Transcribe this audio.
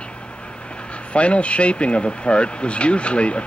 Final shaping of a part was usually a